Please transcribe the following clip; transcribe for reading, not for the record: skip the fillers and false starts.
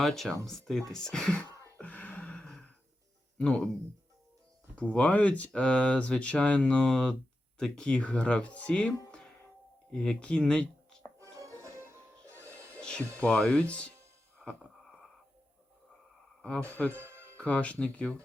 Мститись. Ну, бувають, звичайно, такі гравці, які не чіпають АФКшників.